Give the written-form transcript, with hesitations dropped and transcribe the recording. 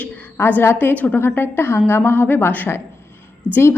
আজ রাতে ছোটোখাটো একটা হাঙ্গামা হবে বাসায়। যেই।